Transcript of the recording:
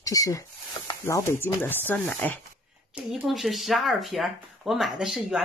这是老北京的酸奶，这一共是12瓶，我买的是原。